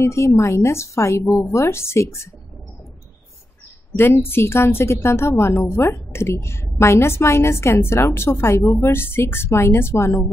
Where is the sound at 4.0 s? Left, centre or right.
Left.